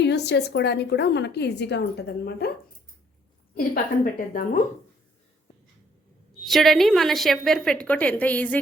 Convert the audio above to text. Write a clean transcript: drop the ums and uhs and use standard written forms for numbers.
Use చేసుకోవడానికి కూడా మనకి ఈజీగా ఉంటుంది అనమాట. ఇది పక్కన పెట్టేద్దాము. చూడండి, మన షెఫ్ వేర్ పెట్టుకోవటం ఎంత ఈజీ.